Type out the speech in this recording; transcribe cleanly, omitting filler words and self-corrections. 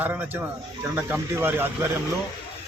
చరణ కమిటీ వారి ఆధ్వర్యంలో.